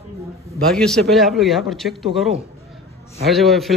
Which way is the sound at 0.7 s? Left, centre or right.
Centre.